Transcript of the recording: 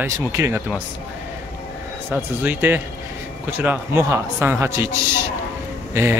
台紙も綺麗になってます。さあ続いてこちらモハ381、